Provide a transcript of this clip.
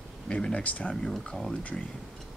Maybe next time you'll recall the dream.